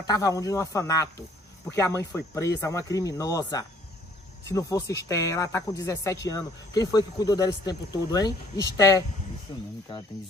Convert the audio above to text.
Tava onde? No orfanato. Porque a mãe foi presa, uma criminosa. Se não fosse Esté, ela tá com 17 anos. Quem foi que cuidou dela esse tempo todo, hein? Esté. Isso mesmo, que ela tem.